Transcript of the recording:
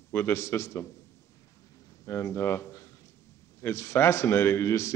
with this system. And it's fascinating to just